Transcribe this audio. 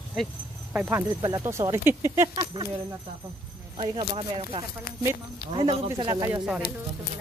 Ay, 500 pala to, sorry. Hindi, meron na ako. Ay, ikaw baka meron ka. Ay, nag-umpisa lang kayo, sorry.